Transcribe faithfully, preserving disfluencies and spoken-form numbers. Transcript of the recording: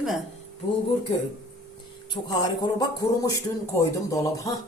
Mi? Bulgur köy. Çok harika olur. Bak kurumuş, dün koydum dolaba.